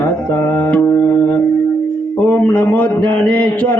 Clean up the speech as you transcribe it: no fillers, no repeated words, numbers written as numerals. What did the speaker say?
आता. ओम नमो ज्ञानेश्वर.